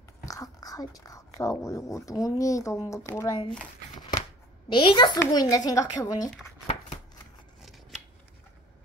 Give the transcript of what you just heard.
각하고 이거 눈이 너무 노란. 레이저 쓰고 있네, 생각해보니.